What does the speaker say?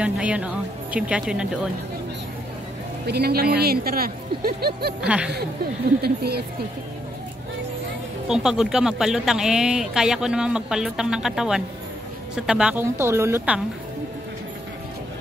Ayun, oo. Tsim Sha Tsui na doon. Pwede nang languyin, tara. Puntang TST. Kung pagod ka magpalutang, eh, kaya ko naman magpalutang ng katawan. Sa tabakong to, lulutang.